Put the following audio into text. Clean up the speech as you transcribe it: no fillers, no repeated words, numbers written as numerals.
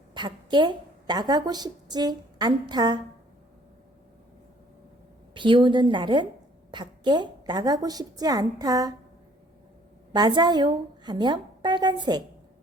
밖에 나가고 싶지 않다. 비 오는 날은 밖에 나가고 싶지 않다. 맞아요 하면 빨간색.